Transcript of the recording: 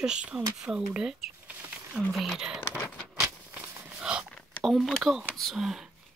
Just unfold it and read it. Oh my god, so.